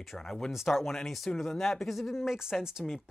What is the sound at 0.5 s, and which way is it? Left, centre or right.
Speech, centre.